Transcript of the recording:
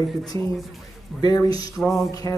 The team. Very strong candidate.